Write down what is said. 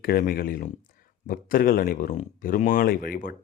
கிழமைகளிலும் பக்தர்கள் அனைவரும் பெருமாளை வழிபட்டு.